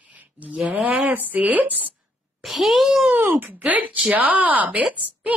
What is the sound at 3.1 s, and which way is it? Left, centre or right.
A woman's voice, right.